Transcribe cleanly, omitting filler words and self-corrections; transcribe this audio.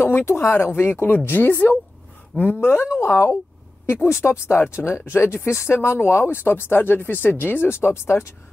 Muito rara, um veículo diesel, manual e com stop start, né? Já é difícil ser manual stop start, já é difícil ser diesel stop start.